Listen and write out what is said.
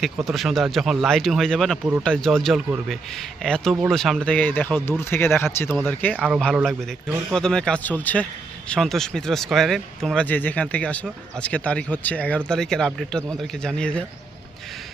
কতটা সুন্দর। আর যখন লাইটিং হয়ে যাবে না, পুরোটা জল জল করবে। এত বড় সামনে থেকে দেখো, দূর থেকে দেখাচ্ছি তোমাদেরকে, আরও ভালো লাগবে দেখতে। জোর কদমে কাজ চলছে সন্তোষ মিত্র স্কোয়ারে। তোমরা যে যেখান থেকে আসো, আজকে তারিখ হচ্ছে 11 তারিখের আপডেটটা তোমাদেরকে জানিয়ে দেওয়া।